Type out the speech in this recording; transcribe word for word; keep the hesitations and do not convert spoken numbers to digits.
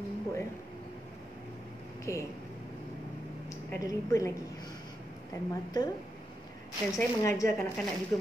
Lembut ya. Okey. Ada ribbon lagi. Dan mata. Dan saya mengajar kanak-kanak juga.